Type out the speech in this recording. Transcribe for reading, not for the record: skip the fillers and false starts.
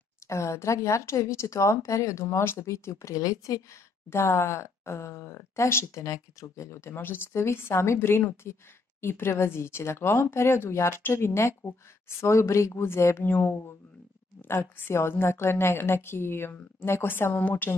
Dragi jarčevi, vi ćete u ovom periodu možda biti u prilici da tešite neke druge ljude. Možda ćete vi sami brinuti i prevazići. Dakle, u ovom periodu jarčevi neku svoju brigu, zebnju, anksioznost, dakle neko samomučenje.